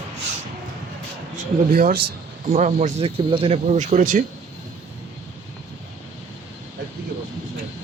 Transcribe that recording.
Viewers, আমরা মসজিদে কিবলাতাইনে প্রবেশ করেছি।